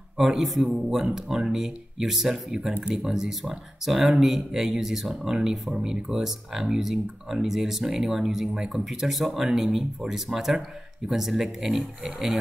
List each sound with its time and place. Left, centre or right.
0.2 s a man's voice: centre